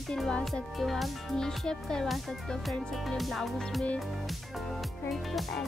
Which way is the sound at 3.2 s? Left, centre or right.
Centre.